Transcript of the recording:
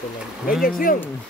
La inyección.